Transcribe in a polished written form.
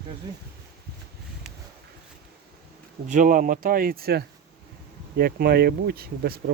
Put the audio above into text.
Бджола мотається, як має бути, без проблем.